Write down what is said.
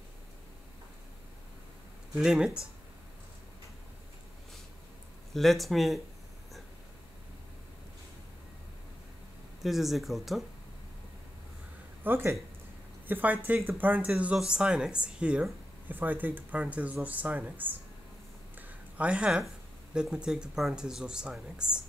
Limit, let me, this is equal to, okay, if I take the parenthesis of sin x here, if I take the parenthesis of sin x, I have, let me take the parenthesis of sin x.